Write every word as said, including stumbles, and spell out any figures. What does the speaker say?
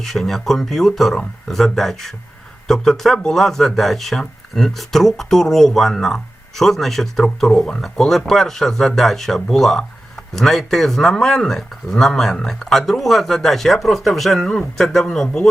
Комп'ютером задачу. Тобто це була задача структурована. Що значить структурована? Коли перша задача була знайти знаменник, знаменник, а друга задача, я просто вже, ну, це давно було.